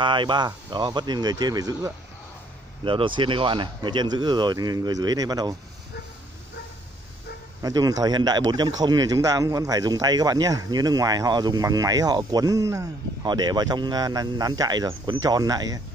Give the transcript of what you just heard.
2, 3. Đó, vất lên người trên phải giữ. Giờ đầu tiên đây các bạn này, người trên giữ rồi thì người dưới này bắt đầu. Nói chung thời hiện đại 4.0 thì chúng ta cũng vẫn phải dùng tay các bạn nhé. Như nước ngoài họ dùng bằng máy, họ cuốn, họ để vào trong nán trại rồi, cuốn tròn lại.